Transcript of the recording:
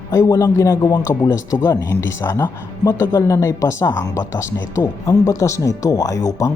Ay walang ginagawang kabulastugan, hindi sana matagal na naipasa ang batas na ito. Ang batas na ito ay upang